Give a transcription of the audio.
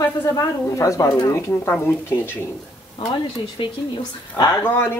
Vai fazer barulho. Não faz barulho, nem que não tá muito quente ainda. Olha, gente, fake news. Agora.